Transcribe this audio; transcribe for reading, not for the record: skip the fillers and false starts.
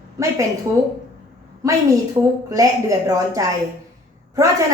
ไม่เป็นทุกข์ ไม่มีทุกข์และเดือดร้อนใจ เพราะฉะนั้น